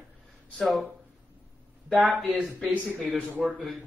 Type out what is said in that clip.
So that is basically, there's a word.